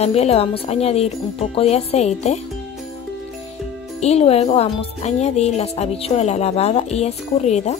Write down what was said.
También le vamos a añadir un poco de aceite y luego vamos a añadir las habichuelas lavadas y escurridas.